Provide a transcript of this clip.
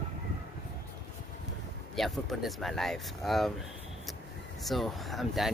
Yeah, footprint is my life. So I'm done.